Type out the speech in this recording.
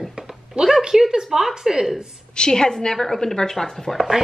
Look how cute this box is. She has never opened a Birchbox before. I